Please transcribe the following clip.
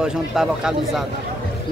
Loja onde está localizada.